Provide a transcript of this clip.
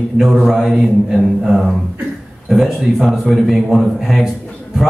Notoriety and eventually found its way to being one of Hank's